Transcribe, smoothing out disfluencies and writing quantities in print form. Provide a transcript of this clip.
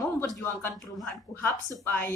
Memperjuangkan perubahan KUHAP supaya